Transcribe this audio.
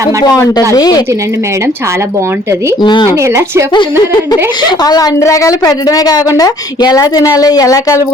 బాగుంటది. తినండి మేడం, చాలా బాగుంటది అని ఎలా చెప్తున్నారంటే అలా అన్ని రకాలు పెట్టడమే కాకుండా ఎలా తినాలి, ఎలా కలుపు.